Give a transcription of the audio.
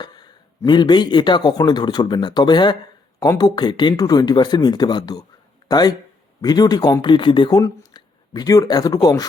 মিলবেই এটা কখনোই ধরে চলবেন না। তবে হ্যাঁ, কমপক্ষে 10 to 20% মিলতে বাধ্য। তাই ভিডিওটি কমপ্লিটলি দেখুন। ভিডিওর এতটুকু অংশ।